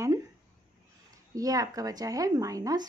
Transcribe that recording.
ये आपका बचा है माइनस।